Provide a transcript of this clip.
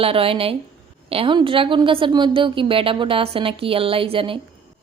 রয় নাই। এখন ড্রাগন গাছের মধ্যেও কি বেডা বোডা আছে নাকি আল্লাহ জানে।